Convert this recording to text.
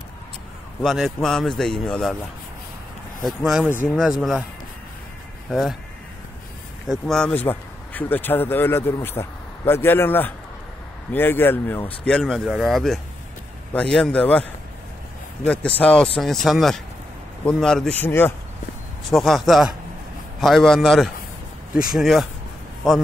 Ulan ekmeğimiz de yemiyorlar la. Ekmeğimiz yenmez mi la? He? Ekmeğimiz bak. Şurada çatıda öyle durmuşlar. La gelin la. Niye gelmiyorsunuz? Gelmediler abi. Bak yem de var. Demek ki sağ olsun insanlar bunları düşünüyor. Sokakta hayvanları düşünüyor.